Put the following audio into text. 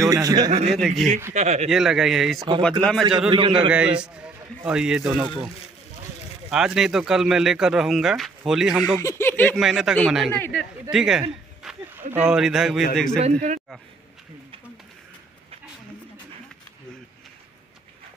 ये देखिए ये लगाई है, इसको बदला मैं जरूर लूंगा गाइस। और ये दोनों को आज नहीं तो कल मैं लेकर रहूंगा। होली हम लोग एक महीने तक मनाएंगे, ठीक है। और इधर भी देख सकते हैं।